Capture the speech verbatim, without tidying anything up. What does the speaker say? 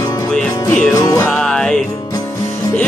If you hide.